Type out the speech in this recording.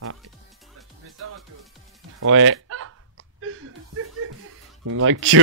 Ah. Ouais. Ma queue.